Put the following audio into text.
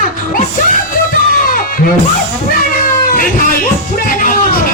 ও চোখ দুটো উপড়ে নাও, উপড়ে নাও।